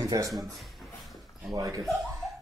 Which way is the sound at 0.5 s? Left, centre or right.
Centre.